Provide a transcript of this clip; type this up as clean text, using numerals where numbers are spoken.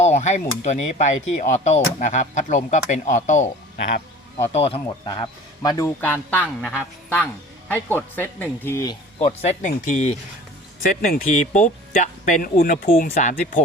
ให้หมุนตัวนี้ไปที่ auto นะครับ พัดลมก็เป็น auto นะครับ auto ทั้งหมดนะครับ มาดูการตั้งนะครับ ตั้งให้กดเซต1ที กดเซต1ที เซต1ทีปุ๊บจะเป็นอุณหภูมิ 36